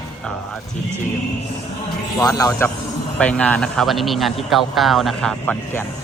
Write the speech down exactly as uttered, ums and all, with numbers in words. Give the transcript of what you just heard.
เอ่อทีมทีม บอสเราจะไปงานนะคะ วันนี้มีงานที่ เก้าสิบเก้า นะคะขอนแก่น